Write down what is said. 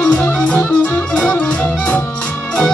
(no speech)